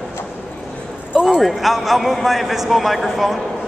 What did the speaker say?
Ooh. I'll move my invisible microphone.